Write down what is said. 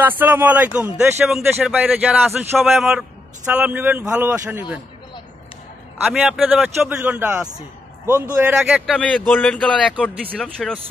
আসসালামু আলাইকুম। দেশ এবং দেশের বাইরে যারা আছেন সবাই আমার সালাম নেবেন, ভালোবাসা নেবেন। আমি আপনাদের 24 ঘন্টা আছি বন্ধু। এর আগে একটা আমি golden colour accord দিছিলাম, সেটা।